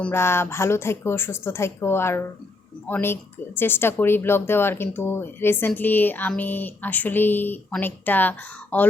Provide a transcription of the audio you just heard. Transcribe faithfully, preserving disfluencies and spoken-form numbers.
তোমরা ভালো থাকো, সুস্থ থাকো। আর অনেক চেষ্টা করি ব্লগ দেওয়ার, কিন্তু রিসেন্টলি আমি আসলেই অনেকটা।